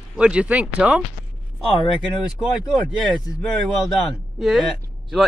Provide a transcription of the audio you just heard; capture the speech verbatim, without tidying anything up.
What'd you think, Tom? I reckon it was quite good. Yes, it's very well done. Yeah. Yeah. Do you like